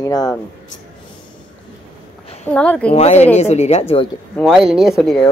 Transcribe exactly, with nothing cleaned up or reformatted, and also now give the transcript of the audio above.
நல்லா இருக்கு. உன் வாயில நீயே சொல்லிடுறியா? சரி ஓகே, உன் வாயில நீயே சொல்லிடுறியா?